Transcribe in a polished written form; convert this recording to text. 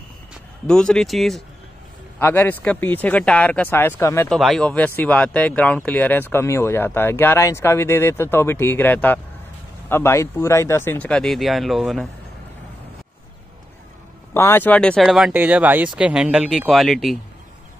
दूसरी चीज़, अगर इसके पीछे का टायर का साइज़ कम है तो भाई ऑब्वियस सी बात है ग्राउंड क्लियरेंस कम ही हो जाता है। 11 इंच का भी दे देते तो भी ठीक रहता, अब भाई पूरा ही 10 इंच का दे दिया इन लोगों ने। पांचवा डिसएडवांटेज है भाई इसके हैंडल की क्वालिटी।